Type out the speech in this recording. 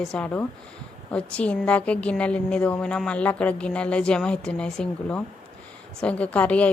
వచ్చేసాడు. వచ్చి ఇందాకే గిన్నెలు ఇన్ని తోమినా మళ్ళీ అక్కడ గిన్నెలు జమ అవుతున్నాయి సింకులో. సో ఇంకా కర్రీ.